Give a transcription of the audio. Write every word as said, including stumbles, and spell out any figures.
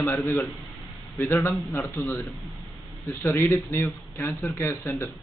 മരുന്നുകൾ വിതരണം നടത്തുന്നതിനും Sister Edith Neave Cancer Care Centre.